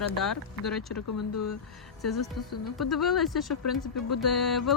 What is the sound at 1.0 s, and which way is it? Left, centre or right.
Speech, left.